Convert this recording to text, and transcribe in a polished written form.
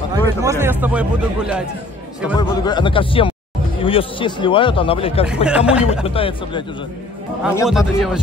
Она говорит, можно я с тобой буду гулять? С тобой буду гулять. Она ко всем. Ее все сливают, она, блядь, как хоть кому-нибудь пытается, блядь, уже. А вот эта девочка.